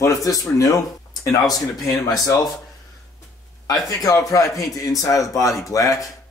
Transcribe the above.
But if this were new and I was going to paint it myself, I think I would probably paint the inside of the body black.